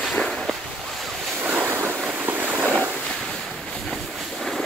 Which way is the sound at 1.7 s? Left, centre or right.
Right.